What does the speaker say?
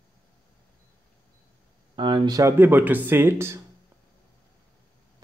And you shall be able to see it.